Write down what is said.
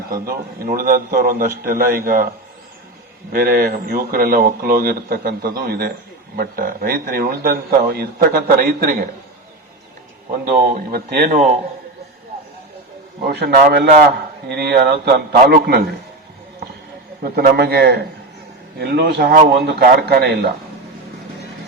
ಇನ್ನು ಉಳಿದಂಥವ್ರು ಒಂದಷ್ಟೆಲ್ಲ ಈಗ ಬೇರೆ ಯುವಕರೆಲ್ಲ ಒಕ್ಕಲೋಗಿರ್ತಕ್ಕಂಥದ್ದು ಇದೆ. ಬಟ್ ರೈತರಿಗೆ, ಉಳಿದಂತ ಇರ್ತಕ್ಕಂಥ ರೈತರಿಗೆ ಒಂದು ಇವತ್ತೇನು ಬಹುಶಃ ನಾವೆಲ್ಲ ಇಡೀ ಅನ್ನೋ ತಾಲೂಕಿನಲ್ಲಿ ಇವತ್ತು ನಮಗೆ ಎಲ್ಲೂ ಸಹ ಒಂದು ಕಾರ್ಖಾನೆ ಇಲ್ಲ.